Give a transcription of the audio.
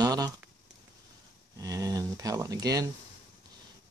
Data, and the power button again.